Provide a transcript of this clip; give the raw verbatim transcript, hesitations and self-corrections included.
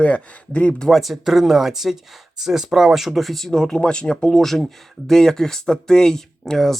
дріб двадцять тринадцять. Це справа щодо офіційного тлумачення положень деяких статей е,